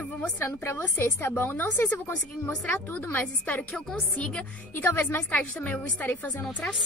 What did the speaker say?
Eu vou mostrando pra vocês, tá bom? Não sei se eu vou conseguir mostrar tudo, mas espero que eu consiga. E talvez mais tarde também eu estarei fazendo outras